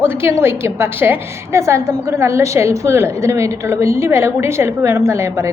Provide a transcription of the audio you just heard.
ഒതുക്കി അങ്ങ് വയ്ക്കും. പക്ഷേ ഇതിന്റെ സ്ഥാനത്ത് നമുക്കൊരു നല്ല ഷെൽഫുകൾ, ഇതിന് വേണ്ടിയിട്ടുള്ള വലിയ വില കൂടിയ ഷെൽഫ് വേണം എന്നല്ല ഞാൻ പറയുന്നത്.